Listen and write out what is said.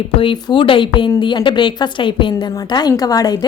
అయిపోయి ఫుడ్ అయిపోయింది, అంటే బ్రేక్ఫాస్ట్ అయిపోయింది అనమాట. ఇంకా వాడైతే